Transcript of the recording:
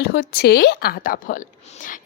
হচ্ছে আতা ফল।